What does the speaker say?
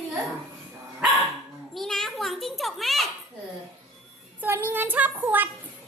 มีนาห่วงจิ้งจกมาก เออ ส่วนมีเงินชอบขวด